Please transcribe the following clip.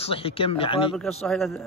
الصحي كم يعني؟ المركز الصحي.